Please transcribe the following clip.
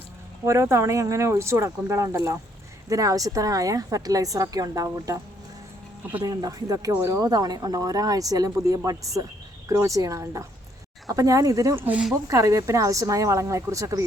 ഓരോ തവണയും അങ്ങനെ ഒഴിച്ചു കൊടുക്കുമ്പോഴുണ്ടല്ലോ ഇതിനാവശ്യത്തിനായ ഫെർട്ടിലൈസറൊക്കെ ഉണ്ടാവും കേട്ടോ. അപ്പോൾ ഇത് കണ്ടോ, ഇതൊക്കെ ഓരോ തവണയും ഉണ്ടോ, ഓരോ ആഴ്ചയിലും പുതിയ ബഡ്സ് ഗ്രോ ചെയ്യണം കണ്ടോ. അപ്പോൾ ഞാൻ ഇതിന് മുമ്പും കറിവേപ്പിന് ആവശ്യമായ വളങ്ങളെക്കുറിച്ചൊക്കെ